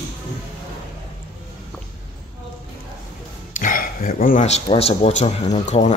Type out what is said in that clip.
Right, one last glass of water and I'm calling it.